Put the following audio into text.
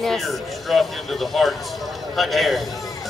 Fear struck into the hearts. Hunt here.